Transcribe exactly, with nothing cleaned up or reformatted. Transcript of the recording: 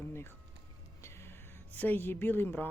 В них. Це є білий мрамор.